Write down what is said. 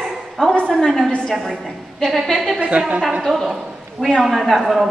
All of a sudden I noticed everything. De repente empecé a notar todo. We all know that little